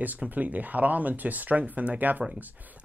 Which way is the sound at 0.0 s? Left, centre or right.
Right.